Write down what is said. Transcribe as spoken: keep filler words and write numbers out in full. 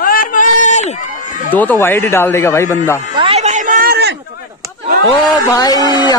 दो तो वाइड ही डाल देगा भाई बंदा। भाई भाई मार। ओ भाई।